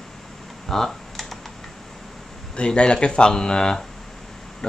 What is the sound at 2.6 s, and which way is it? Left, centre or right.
Speech, left.